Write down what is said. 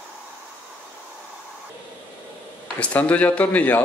Estando ya atornillado,